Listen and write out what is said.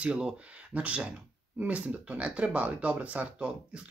Silu nad ženom. Mislim da to ne treba, ali dobro, car to.